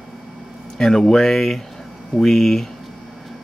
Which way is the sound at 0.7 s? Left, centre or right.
Centre.